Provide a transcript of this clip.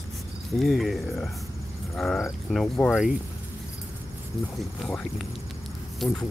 Yeah. Alright, no bite. No bite.